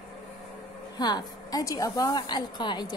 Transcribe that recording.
Have. أجي أباوع على القاعدة.